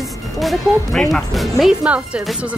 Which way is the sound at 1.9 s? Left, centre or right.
Right.